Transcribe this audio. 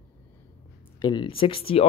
ال 6 Ti.